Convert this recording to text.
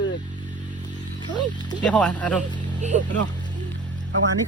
นี่ผักหวาน อ่ะ ดู ดู ผักหวานนี่